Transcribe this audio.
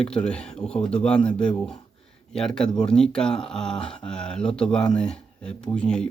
Który uhodowany był Jarka Dwornika, a lotowany później.